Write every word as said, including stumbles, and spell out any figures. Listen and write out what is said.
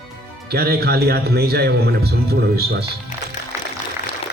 ક્યારેય ખાલી હાથ નહીં જાય એવો મને સંપૂર્ણ વિશ્વાસ છે.